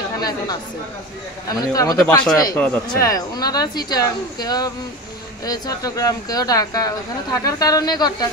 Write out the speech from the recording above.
এখানে এখন আছে। মানে ওনাদের বাসায় আপনারা যাচ্ছেন? হ্যাঁ, ওনারা চিটাগং, কেউ চট্টগ্রাম, কেউ ঢাকা, ওখানে থাকার কারণে ঘরটা।